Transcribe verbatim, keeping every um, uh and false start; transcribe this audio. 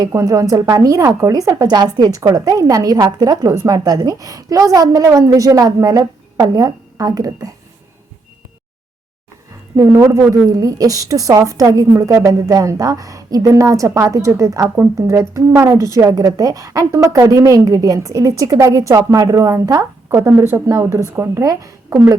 ಬೇಕು ಅಂದರೆ ಒಂದು ಸ್ವಲ್ಪ ನೀರು ಹಾಕ್ಕೊಳ್ಳಿ, ಸ್ವಲ್ಪ ಜಾಸ್ತಿ ಹೆಚ್ಕೊಳ್ಳುತ್ತೆ. ಇನ್ನು ನೀರು ಹಾಕ್ತೀರಾ ಕ್ಲೋಸ್ ಮಾಡ್ತಾ ಇದ್ದೀನಿ. ಕ್ಲೋಸ್ ಆದಮೇಲೆ ಒಂದು ವಿಷಲ್ ಆದಮೇಲೆ ಪಲ್ಯ ಆಗಿರುತ್ತೆ. ನೀವು ನೋಡ್ಬೋದು ಇಲ್ಲಿ ಎಷ್ಟು ಸಾಫ್ಟಾಗಿ ಕುಂಬಳಕಾಯಿ ಬಂದಿದೆ ಅಂತ. ಇದನ್ನು ಚಪಾತಿ ಜೊತೆ ಹಾಕೊಂಡು ತಿಂದರೆ ತುಂಬಾ ರುಚಿಯಾಗಿರುತ್ತೆ ಆ್ಯಂಡ್ ತುಂಬ ಕಡಿಮೆ ಇಂಗ್ರೀಡಿಯೆಂಟ್ಸ್. ಇಲ್ಲಿ ಚಿಕ್ಕದಾಗಿ ಚಾಪ್ ಮಾಡಿರುವಂಥ ಕೊತ್ತಂಬರಿ ಸೊಪ್ಪನ್ನ ಉದುರಿಸ್ಕೊಂಡ್ರೆ ಕುಂಬಳ.